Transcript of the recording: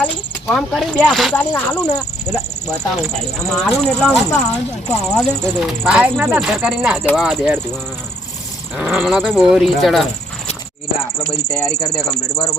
ખાલી આમ કરીને બે હાથું ચાલીને આલું ને એટલે બતાવું ખાલી આમ આલું ને એટલે આમ તો આવા દે. બાઈક ના ધર કરીને ના દવા દે તું. હા, હમણાં તો બહુ રીચડ. એટલે આપણે બધી તૈયારી કરી દે કમ્પ્લીટ, બરોબર.